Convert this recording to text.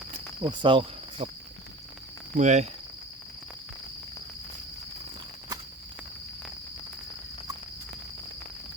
โอ้ เซาครับ เมื่อย